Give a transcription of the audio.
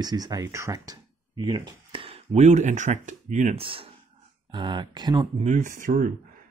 This is a tracked unit. Wheeled and tracked units cannot move through.